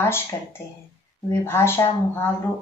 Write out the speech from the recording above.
करते हैं। वे भाषा, मुहावरों।